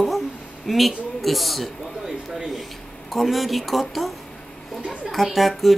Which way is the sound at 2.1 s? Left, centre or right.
Centre.